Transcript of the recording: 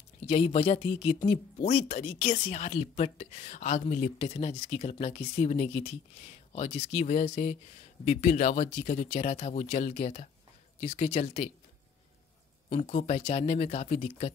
यही वजह थी कि इतनी बुरी तरीके से यार आग में लिपटे थे ना, जिसकी कल्पना किसी भी नहीं की थी, और जिसकी वजह से बिपिन रावत जी का जो चेहरा था वो जल गया था, जिसके चलते उनको पहचानने में काफ़ी दिक्कत।